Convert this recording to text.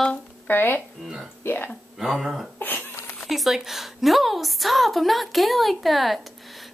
Right? No. Yeah. No, I'm not. He's like, no, stop, I'm not gay like that.